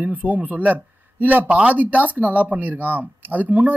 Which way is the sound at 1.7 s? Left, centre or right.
Right.